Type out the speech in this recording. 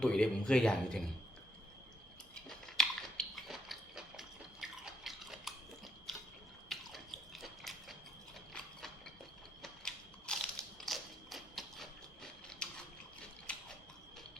ตุ้ยเด้ผมเคยย่างอยู่เทื่อนึง